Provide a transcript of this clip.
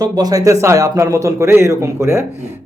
বসাইতে চায় আপনার মতন করে এরকম করে,